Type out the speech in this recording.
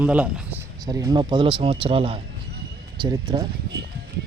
ఎన్నో పదుల సంవత్సరాల చరిత్ర.